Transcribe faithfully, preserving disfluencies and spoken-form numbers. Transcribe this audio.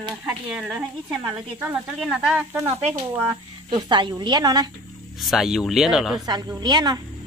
Hai thì lấy ít xe mà lấy thì cho nó cho liên là ta cho nó bé hồ tụi xài dù liên nó nè. Xài dù liên nó. Tụi xài dù liên nó.